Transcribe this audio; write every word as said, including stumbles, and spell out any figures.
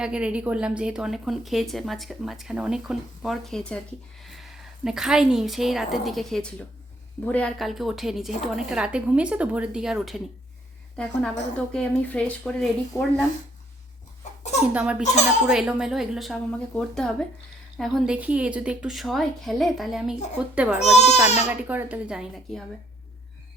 আগে রেডি করলাম, যেহেতু অনেকক্ষণ খেয়েছে, মাঝ মাঝখানে অনেকক্ষণ পর খেয়েছে আর কি, মানে খায়নি, সেই রাতের দিকে খেয়েছিল, ভোরে আর কালকে ওঠেনি, যেহেতু অনেকটা রাতে ঘুমিয়েছে তো ভোরের দিকে আর ওঠেনি। তো এখন আপাতত ওকে আমি ফ্রেশ করে রেডি করলাম, কিন্তু আমার বিছানা পুরো এলোমেলো, এগুলো সব আমাকে করতে হবে। এখন দেখি এ যদি একটু শয় খেলে তাহলে আমি করতে পারবো, যদি কান্নাকাটি করে তাহলে জানি না কী হবে।